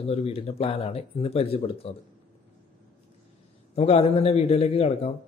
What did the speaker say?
ഒരു വീടിന്റെ പ്ലാനാണ് ഇന്ന് പരിചയപ്പെടുത്തുന്നത്. നമുക്ക് ആദ്യം തന്നെ വീഡിയോയിലേക്ക് കടക്കാം.